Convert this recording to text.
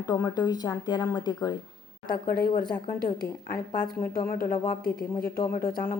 टोमॅटोही छान तेलामध्ये कळेल. आता कढईवर झाकण ठेवते आणि 5 मिनिट टोमॅटोला वाफ देते, म्हणजे टोमॅटो चांगला.